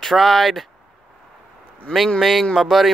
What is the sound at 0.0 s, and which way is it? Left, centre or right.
Speech, centre.